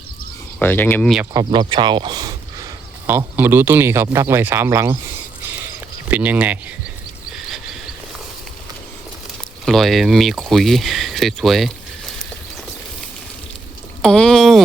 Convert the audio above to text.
ก็ยังเงียบๆครับรอบเช้า เอามาดูตรงนี้ครับ ดักไว้สามหลัง เป็นยังไง รอยมีขุยสวยๆ โอ้